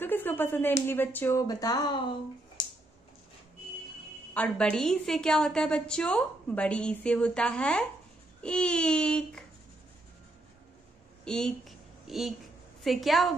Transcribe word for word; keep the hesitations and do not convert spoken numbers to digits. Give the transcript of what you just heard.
किसको पसंद है इमली बच्चों, बताओ। और बड़ी ई से क्या होता है बच्चों? बड़ी ई से होता है ईख। ईख ईख से क्या?